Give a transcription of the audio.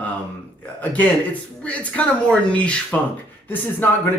Again, it's kind of more niche funk. This is not going to